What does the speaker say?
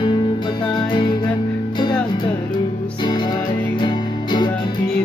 बताएगा, खुदा का रूह सिखाएगा, खुदा की।